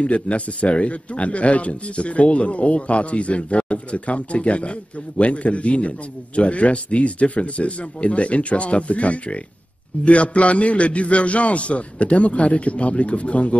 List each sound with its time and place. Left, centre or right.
0.0 s speech: left